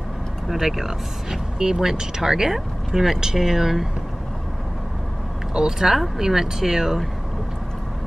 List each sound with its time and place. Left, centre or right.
0.5 s speech: centre
5.5 s speech: centre